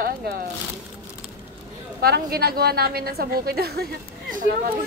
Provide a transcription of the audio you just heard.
Grabe. Parang ginagawa namin nun sa bukid.